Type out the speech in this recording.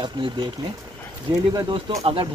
आप मुझे देख लें। जेएलयू का दोस्तों अगर।